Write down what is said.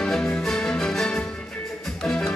(no speech)